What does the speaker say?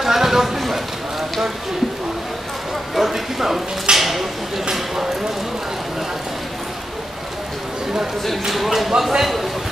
Hala 4-1 mi? 4-2. 4-2 mi? Bak sen.